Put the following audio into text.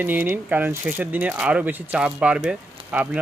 নিয়ে নিন, কারণ শেষের দিনে আরও বেশি চাপ বাড়বে। আপনারা।